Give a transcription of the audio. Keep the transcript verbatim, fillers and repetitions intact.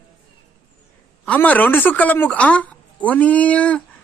అమ్మ రెండు సుక్కల ముగ్గు. ఆ, ఓనీ.